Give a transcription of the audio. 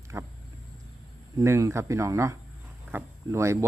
ครับ 1ครับพี่น้องเนาะ ครับหน่วยบ